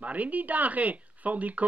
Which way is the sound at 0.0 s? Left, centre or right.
Right.